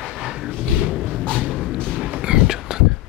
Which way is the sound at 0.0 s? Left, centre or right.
Centre.